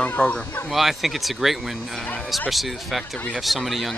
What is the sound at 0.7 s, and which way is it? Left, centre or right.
Speech, centre.